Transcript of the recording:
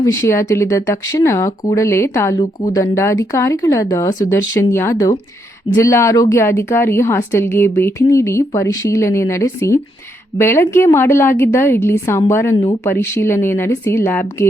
ವಿಷಯ ತಿಳಿದ ತಕ್ಷಣ ಕೂಡಲೇ ತಾಲೂಕು ದಂಡಾಧಿಕಾರಿಗಳಾದ ಸುದರ್ಶನ್ ಯಾದವ್, ಜಿಲ್ಲಾ ಆರೋಗ್ಯ ಅಧಿಕಾರಿ ಹಾಸ್ಟೆಲ್ಗೆ ಭೇಟಿ ನೀಡಿ ಪರಿಶೀಲನೆ ನಡೆಸಿ, ಬೆಳಗ್ಗೆ ಮಾಡಲಾಗಿದ್ದ ಇಡ್ಲಿ ಸಾಂಬಾರನ್ನು ಪರಿಶೀಲನೆ ನಡೆಸಿ ಲ್ಯಾಬ್ಗೆ.